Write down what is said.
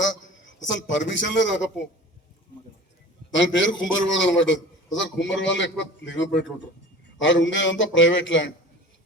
అసలు పర్మిషన్లే రాకపో. దాని పేరు కుమ్మరివాడ అనమాట. అసలు కుమ్మరి వాళ్ళు ఎక్కువ లింగంపేట ఉంటారు. ఆడ ఉండేదంతా ప్రైవేట్ ల్యాండ్.